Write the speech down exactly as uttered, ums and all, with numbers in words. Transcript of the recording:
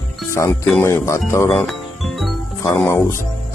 શાંતિમય વાતાવરણ, farm house.